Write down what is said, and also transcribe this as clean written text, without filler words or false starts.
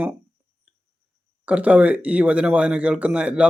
കർത്താവ്, ഈ വചനവായന കേൾക്കുന്ന എല്ലാ